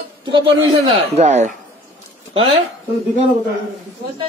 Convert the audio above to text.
तुका परमिशन जाय? जाय. कळ्ळें?